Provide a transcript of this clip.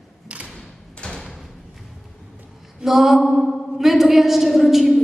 No, my tu jeszcze wrócimy.